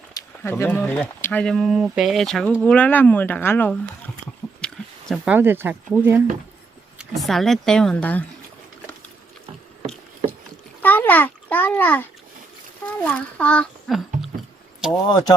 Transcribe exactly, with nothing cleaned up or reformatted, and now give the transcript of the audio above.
Hai giờ mu hai giờ mu mu bé chả cú cú lá là mùi đã rồi. Chẳng bao giờ chả cú thế. Xả lên tê hoàn ta. Đó là đó là đó là ho. Ồ, cho.